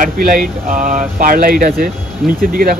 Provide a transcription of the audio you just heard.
RP light আর পার light আছে। নিচের দিকে দেখো।